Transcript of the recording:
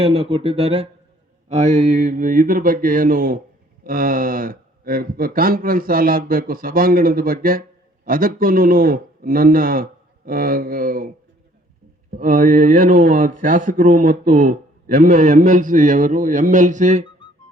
ಕೊಟ್ಟಿದ್ದಾರೆ. ಇದ್ರ ಬಗ್ಗೆ ಏನು ಕಾನ್ಫರೆನ್ಸ್ ಹಾಲ್ ಆಗಬೇಕು ಸಭಾಂಗಣದ ಬಗ್ಗೆ, ಅದಕ್ಕೂ ನನ್ನ ಏನು ಶಾಸಕರು ಮತ್ತು MLC ಅವರು, MLC.